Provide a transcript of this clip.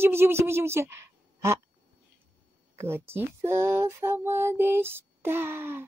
あ、ごちそうさまでした。